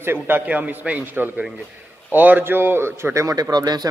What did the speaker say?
इसे उठा के हम इसमें इंस्टॉल करेंगे। और जो छोटे मोटे प्रॉब्लम्स हैं।